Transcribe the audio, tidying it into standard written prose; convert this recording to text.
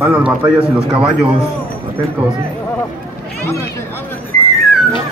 Van las batallas y los caballos. Atentos.